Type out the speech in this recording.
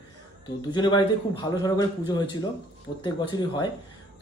তো দুজনের বাড়িতে খুব ভালো সড়ো করে পুজো হয়েছিল, প্রত্যেক বছরই হয়।